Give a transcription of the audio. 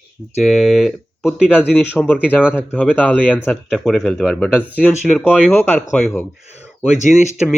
যে প্রতিটা জিনিস সম্পর্কে জানা থাকতে হবে, তাহলে অ্যান্সারটা করে ফেলতে পারবে। ওটা সৃজনশীলের কয় হোক আর ক্ষয় হোক, ওই জিনিসটা।